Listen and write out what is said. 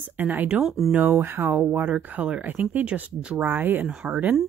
And I don't know how watercolor, I think they just dry and harden.